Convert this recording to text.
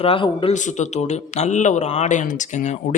நன்றாக உடல் சுத்தத்தோடு நல்ல ஒரு ஆடை அணிஞ்சுக்கோங்க.